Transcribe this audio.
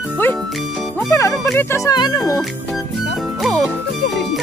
Uy, nga pala, anong balita sa ano mo? Oo.